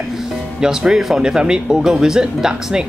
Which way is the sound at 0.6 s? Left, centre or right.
Centre.